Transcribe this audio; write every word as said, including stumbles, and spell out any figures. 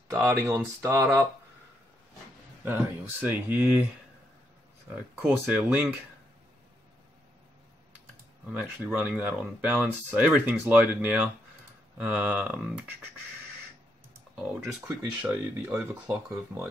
Starting on startup, uh, you'll see here, so Corsair Link. I'm actually running that on balanced, so everything's loaded now. Um, I'll just quickly show you the overclock of my